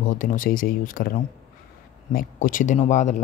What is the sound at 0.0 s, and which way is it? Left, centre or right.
Speech, left.